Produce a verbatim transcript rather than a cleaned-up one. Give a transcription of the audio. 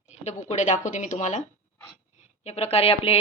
डबुकुडे दाखवते मी तुम्हाला. या प्रकारे आपले.